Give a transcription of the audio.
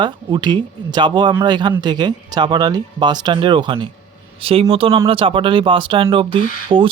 উঠি, যাব আমরা এখান থেকে চাঁপাডালি বাস স্ট্যান্ডের ওখানে। সেই মতন আমরা চাঁপাডালি বাস স্ট্যান্ড অবধি।